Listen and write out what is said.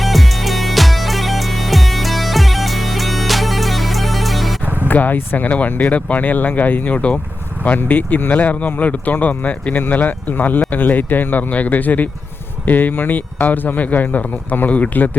Guys, അങ്ങനെ വണ്ടിയുടെ പണിയെല്ലാം കഴിഞ്ഞു കേട്ടോ. വണ്ടി ഇന്നലെ ആയിരുന്നു നമ്മൾ എടുത്തോണ്ട് വന്നത്. പിന്നെ ഇന്നലെ നല്ല ലേറ്റ് ആയിട്ടുണ്ടായിരുന്നു. ഏകദേശം ഒരു 7 മണി ആ ഒരു സമയമൊക്കെ ആയിട്ടുണ്ടായിരുന്നു നമ്മൾ വീട്ടിലെത്തി.